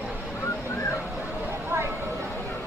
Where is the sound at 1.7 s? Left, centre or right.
Right.